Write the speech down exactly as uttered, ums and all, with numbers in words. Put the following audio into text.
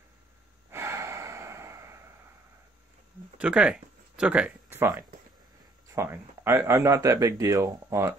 It's okay. It's okay. It's fine. It's fine. I, I'm not that big deal on,